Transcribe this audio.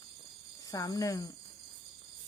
31